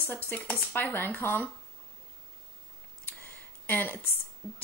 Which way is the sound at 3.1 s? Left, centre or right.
Left.